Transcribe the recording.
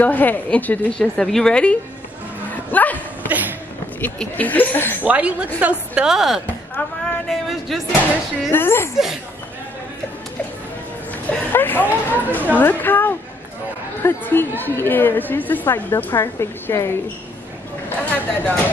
Go ahead, introduce yourself. You ready? Why you look so stuck? My name is Juicylicious. Look how petite she is. She's just like the perfect shape. I have that dog.